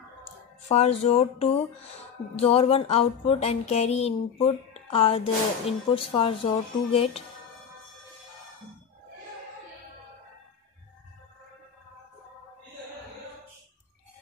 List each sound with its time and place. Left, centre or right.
0.7 s music: left